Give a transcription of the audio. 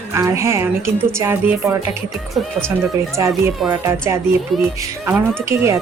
আর হ্যাঁ, আমি কিন্তু চা দিয়ে পরোটা খেতে খুব পছন্দ করি। চা দিয়ে পরোটা, চা দিয়ে পুরি। আমার মতো কে কে?